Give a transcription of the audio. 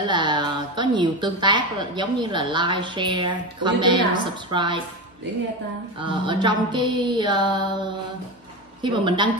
Là có nhiều tương tác giống như là like, share, comment, subscribe. Để nghe ta. Ở trong cái khi mà mình đăng.